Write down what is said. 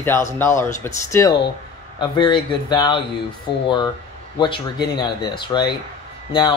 $1,000, but still a very good value for what you were getting out of this, right? Now,